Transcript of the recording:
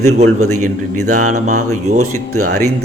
எதிர்கொள்வது என்று நிதானமாக யோசித்து அறிந்து.